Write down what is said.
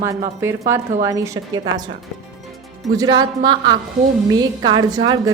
હવામાનમાં ફેરફાર થવાની શક્યતા છે. ગુજરાતમાં આખો મે કાળઝાળ.